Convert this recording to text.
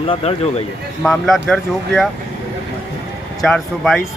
मामला दर्ज हो गई है। मामला दर्ज हो गया। 422।